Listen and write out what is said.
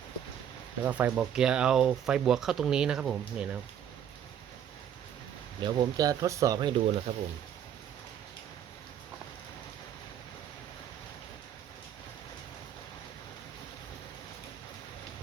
แล้วก็ไฟบอกเกียร์เอาไฟบวกเข้าตรงนี้นะครับผมนี่นะครับ เดี๋ยวผมจะทดสอบให้ดูนะครับผม